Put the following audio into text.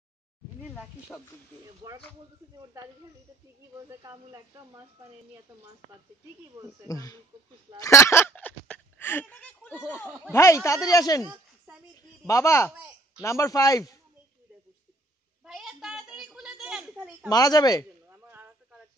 Lucky সব দিক দিয়ে। বড় বলতেছে যে ওর দাদি শাশুড়ি তো ঠিকই বলছে, কামরুল একটা মাছ পানি নিয়ে এত মাছ পাচ্ছে, ঠিকই বলছে, কামরুল খুব খুশলা। ভাই তাড়াতাড়ি আসেন বাবা, নাম্বার 5। ভাইয়া তাড়াতাড়ি খুলে দেন, মারা যাবে। আমার আর একটা কালার।